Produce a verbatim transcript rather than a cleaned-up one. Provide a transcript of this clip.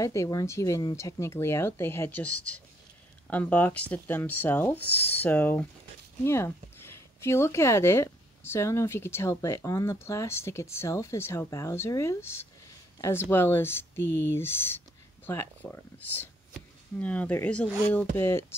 They weren't even technically out. They had just unboxed it themselves. So, yeah. If you look at it, so I don't know if you could tell, but on the plastic itself is how Bowser is, as well as these platforms. Now, there is a little bit